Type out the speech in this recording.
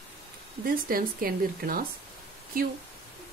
These terms can be written as Q.